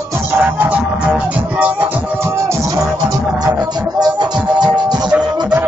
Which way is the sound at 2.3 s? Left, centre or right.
Right.